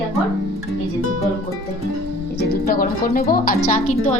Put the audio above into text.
এখন এই যে দুধ গরম করতে, এই যে দুধটা গরম করে নেবো। আর চা কিন্তু।